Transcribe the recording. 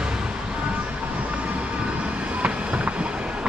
(no speech)